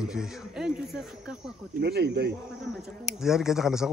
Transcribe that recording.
Enju se kakhwa. Ino ne indayi. Yani kenyekhana sa.